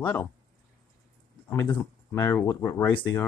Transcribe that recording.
Let them. I mean, it doesn't matter what race they are.